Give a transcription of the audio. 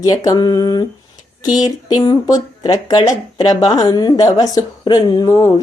कीर्तिं पुत्रकळत्रबान्धवसुहृन्मो.